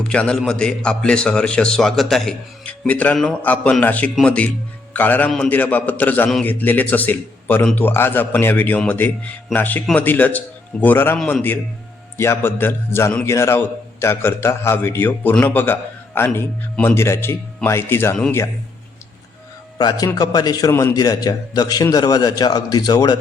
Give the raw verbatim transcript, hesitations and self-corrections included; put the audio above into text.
चॅनलमध्ये आपले सहर्ष स्वागत आहे. मित्रांनो, आपण नाशिकमधील काळाराम मंदिराबाबत तर जाणून घेतलेलेच असेल, परंतु आज आपण या व्हिडिओमध्ये नाशिकमधीलच गोराराम मंदिर याबद्दल जाणून घेणार आहोत. त्याकरता हा व्हिडिओ पूर्ण बघा आणि मंदिराची माहिती जाणून घ्या. प्राचीन कपालेश्वर मंदिराच्या दक्षिण दरवाजाच्या अगदी जवळच.